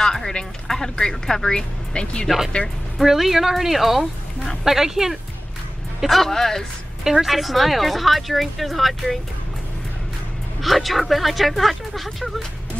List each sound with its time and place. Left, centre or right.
0.0 s speech: centre
3.0 s speech: centre
6.0 s speech: centre
7.2 s speech: centre
10.6 s speech: centre